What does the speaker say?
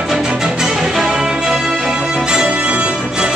(no speech)